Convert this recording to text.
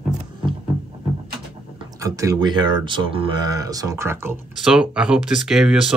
Until we heard some crackle. So I hope this gave you some.